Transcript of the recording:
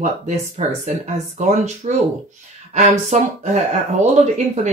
What this person has gone through. All of the information.